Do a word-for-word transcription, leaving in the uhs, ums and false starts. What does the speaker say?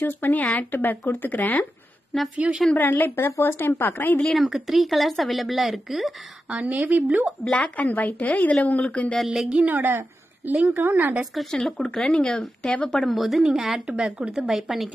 Choose பண்ணி add to back கொடுத்துக்கிறேன். நான் ஃபியூஷன் பிராண்டில் இப்போ தான் ஃபர்ஸ்ட் டைம் பார்க்குறேன். இதுலேயே நமக்கு த்ரீ கலர்ஸ் அவைலபிளாக இருக்குது, navy blue, black and white. இதில் உங்களுக்கு இந்த லெகினோட லிங்க்கும் நான் டெஸ்கிரிப்ஷனில் கொடுக்குறேன். நீங்கள் தேவைப்படும் போது நீங்கள் add to back கொடுத்து பை பண்ணிக்கலாம்.